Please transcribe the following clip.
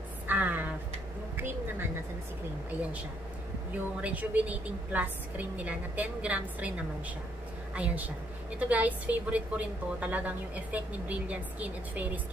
Yung cream naman, nasa na si cream? Ayan siya. Yung Rejuvenating Plus cream nila na 10 grams rin naman siya. Ayan siya. Ito guys, favorite ko rin to. Talagang yung effect ni Brilliant Skin at Fairy Skin.